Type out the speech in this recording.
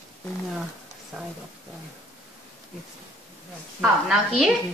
Inner side of the, it's right here. Oh, now here?